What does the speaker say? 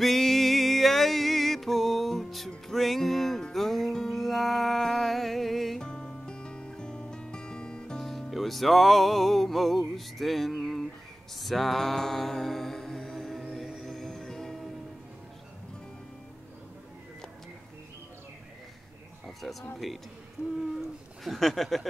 Be able to bring the light. It was almost in sight. Optager trompet.